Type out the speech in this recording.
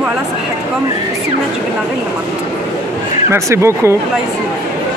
على صحتكم، السمنة تجيب لنا غير المرض. Merci beaucoup. الله يسلمك.